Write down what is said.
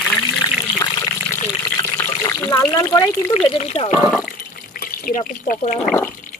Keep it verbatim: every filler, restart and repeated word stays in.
লাল লাল করেই কিন্তু ভেজে নিতে হবে, এরকম পকোড়া হয়।